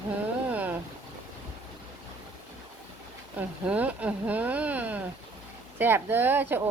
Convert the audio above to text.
อือหือ อือหือ แซ่บเด้อชะอม